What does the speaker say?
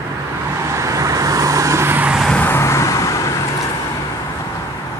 (no speech)